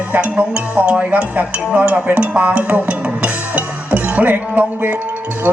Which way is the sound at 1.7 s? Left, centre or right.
Right.